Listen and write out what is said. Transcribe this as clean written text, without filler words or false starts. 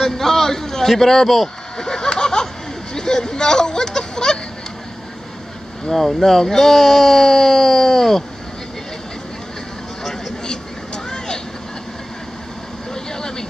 No, she said, Keep it herbal. She said no. What the fuck? No, no, no. Don't yell at me.